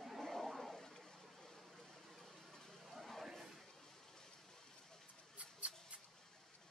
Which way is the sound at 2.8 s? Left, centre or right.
Centre.